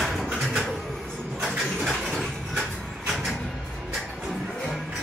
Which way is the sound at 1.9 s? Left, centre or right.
Centre.